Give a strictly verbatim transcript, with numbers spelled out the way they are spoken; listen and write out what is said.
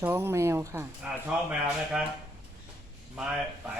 ช้องแมวค่ะ อ่าช่องแมวนะครับ ไม้สาย